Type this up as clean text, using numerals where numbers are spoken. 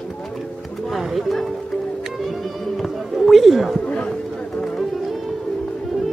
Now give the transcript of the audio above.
Allez. Oui.